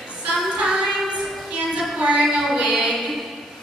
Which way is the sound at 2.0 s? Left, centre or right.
Centre.